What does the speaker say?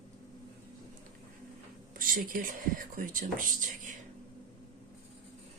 Bu şekil koyacağım, pişecek.